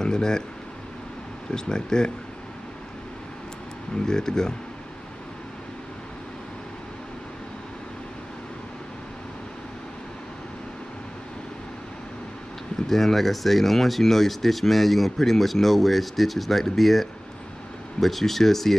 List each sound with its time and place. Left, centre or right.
0.0 s a sound: centre
1.5 s speech: centre
3.9 s speech: centre
12.8 s speech: centre